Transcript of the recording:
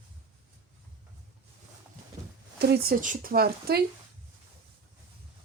34-й.